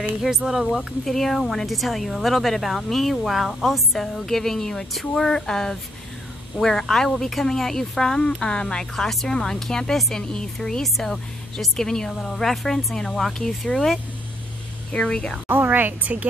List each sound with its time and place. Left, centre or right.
0.2 s speech: centre
15.0 s speech: centre
15.4 s a woman's voice: right